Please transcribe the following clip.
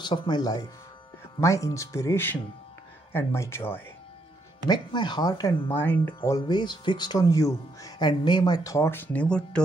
Of my life, my inspiration and my joy. Make my heart and mind always fixed on you, and may my thoughts never turn.